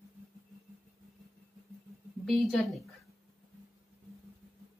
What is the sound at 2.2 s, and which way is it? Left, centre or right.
Speech, centre.